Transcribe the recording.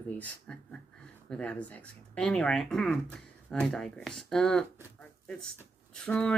Movies without his accent. Anyway, I digress. Let's try.